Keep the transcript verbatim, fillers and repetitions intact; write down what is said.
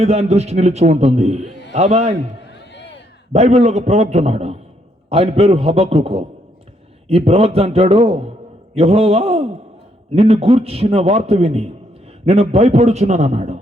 మీద ఆయన దృష్టి నిలిచి ఉంటుంది. ఆమేన్. బైబిల్లో ఒక ప్రవక్త ఉన్నాడు, ఆయన పేరు హబక్కూకు. ఈ ప్రవక్త అంటాడు, యెహోవా నిన్ను గూర్చిన వార్త విని నేను భయపడుచున్నాను అన్నాడు.